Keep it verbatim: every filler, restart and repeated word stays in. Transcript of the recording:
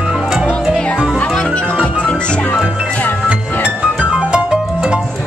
Well, there. I want to give them like ten showers. Yeah, yeah.